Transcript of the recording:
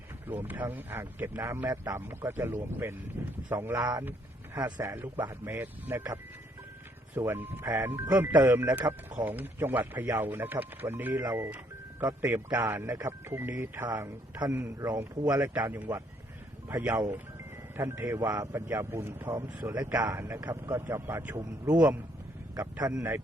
รวมทั้งอ่างเก็บน้ำแม่ตำก็จะรวมเป็น2,500,000 ลูกบาศก์เมตรนะครับ ส่วนแผนเพิ่มเติมนะครับของจังหวัดพะเยานะครับ วันนี้เราก็เตรียมการนะครับพรุ่งนี้ทางท่านรองผู้ว่าราชการจังหวัด พะเยา ท่านเทวาปัญญาบุญพร้อมส่วนราชการนะครับ ก็จะประชุมร่วม กับท่านนาย